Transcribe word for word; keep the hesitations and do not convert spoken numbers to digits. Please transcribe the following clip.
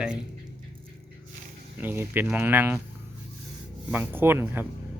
นี่เป็นหมองนั่ง บางคนครับ